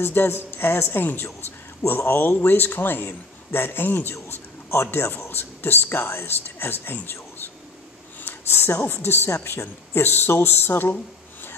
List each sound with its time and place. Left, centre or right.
0.0 s a man's voice: left
1.9 s a man's voice: left
2.3 s a man's voice: left
4.1 s a man's voice: left